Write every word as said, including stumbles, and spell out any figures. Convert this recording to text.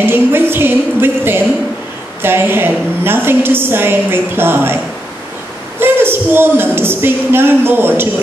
With him, with them, they had nothing to say in reply. Let us warn them to speak no more to